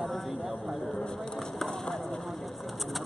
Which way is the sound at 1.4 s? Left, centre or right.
Centre.